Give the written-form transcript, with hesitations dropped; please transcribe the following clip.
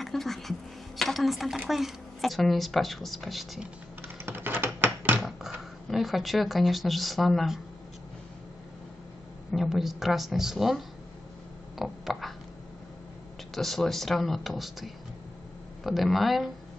Так, ну ладно. Что-то у нас там такое. Он не испачкался почти. Так, ну и хочу я, конечно же, слона. У меня будет красный слон. Опа. Что-то слой все равно толстый. Поднимаем.